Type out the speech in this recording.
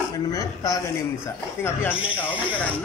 මෙන්න මේ කා ගැනීම නිසා. ඉතින් අපි යන්නේ ඒක අවම කරන්න.